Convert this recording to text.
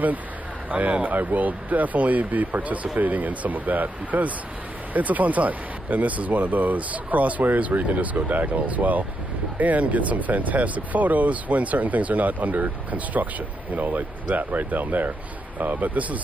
And I will definitely be participating in some of that because it's a fun time. And this is one of those crossways where you can just go diagonal as well and get some fantastic photos when certain things are not under construction, you know, like that right down there. But this is